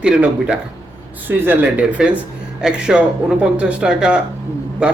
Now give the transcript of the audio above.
93 টাকা। সুইজারল্যান্ডের ফ্রেন্স 149 টাকা।